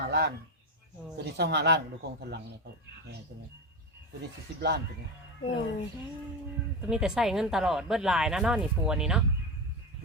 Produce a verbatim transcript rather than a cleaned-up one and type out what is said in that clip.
ล้าน ตัวนี้ยี่สิบห้าล้านดูกองทะลังเนี่ยเขาเนี่ยตัวนี้ ตัวนี้สี่สิบล้านตัวนี้ อืม มีแต่ใช้เงินตลอดเบิดหลายนะเนาะนี่ปัวนี่เนาะ